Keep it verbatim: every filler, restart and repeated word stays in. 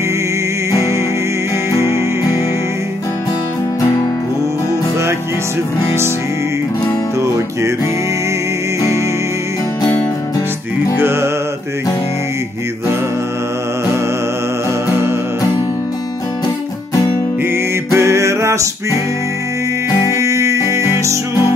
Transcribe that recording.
Που θα έχει σβήσει το κερί στην καταιγίδα. Υπερασπίσου.